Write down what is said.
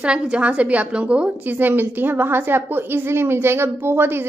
तरह की जहाँ से भी आप लोगों को चीज़ें मिलती हैं वहाँ से आपको ईजिली मिल जाएगा, बहुत ईजी।